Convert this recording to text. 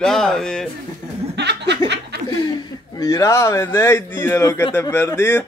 Mira, Neidi, de lo que te perdiste.